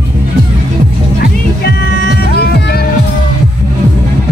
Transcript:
Alicia!